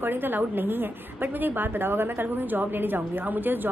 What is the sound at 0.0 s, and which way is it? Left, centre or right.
A woman's voice, right.